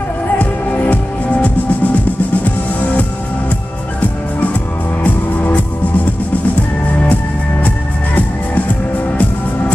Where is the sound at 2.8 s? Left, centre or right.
Left.